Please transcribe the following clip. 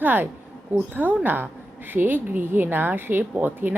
কোথাও না, সে গৃহে না, সে পথে।